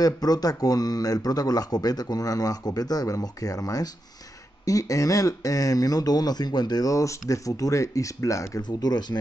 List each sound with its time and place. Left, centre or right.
0.0 s speech: left
8.6 s speech: left